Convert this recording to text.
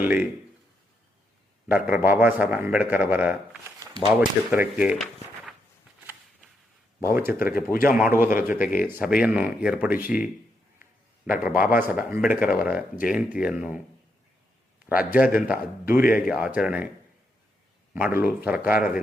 Doctor Baba Saheb Ambedkar ಅವರ ಭಾವಚಿತ್ರಕ್ಕೆ ಪೂಜಾ ಮಾಡುವುದರ ಜೊತೆಗೆ ಸಭೆಯನ್ನು ಏರ್ಪಡಿಸಿ ಡಾಕ್ಟರ್ ಬಾಬಾ ಸಾಹೇಬ್ ಅಂಬೇಡ್ಕರ್ ಅವರ ಜಯಂತಿಯನ್ನು ರಾಜ್ಯಾದ್ಯಂತ ಅದ್ಧೂರಿಯಾಗಿ ಆಚರಣೆ ಮಾಡಲು ಸರ್ಕಾರದಿಂದ.